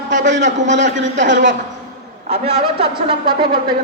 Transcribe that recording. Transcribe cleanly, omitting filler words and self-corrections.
بينكم ولكن انتهى الوقت. আমি আরো চাচ্ছিলাম কথা বলতে।